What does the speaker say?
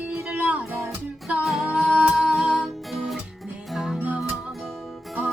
알아줄까? 내가 너무.